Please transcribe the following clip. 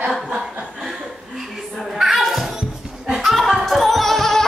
He's so happy.